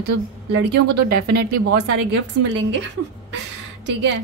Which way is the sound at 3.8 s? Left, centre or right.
Right.